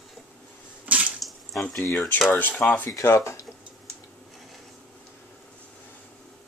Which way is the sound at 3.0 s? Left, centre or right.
Left.